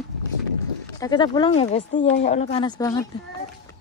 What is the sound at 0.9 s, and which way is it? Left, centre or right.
Speech, centre.